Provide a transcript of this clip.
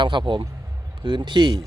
ครับผม พื้นที่